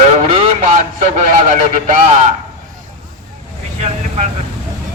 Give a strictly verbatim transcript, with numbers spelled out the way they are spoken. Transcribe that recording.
एवढी माणसं गोळा झाले तिथं. विशाल निंबाळकर.